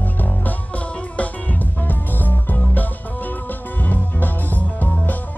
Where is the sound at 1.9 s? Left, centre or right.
Left.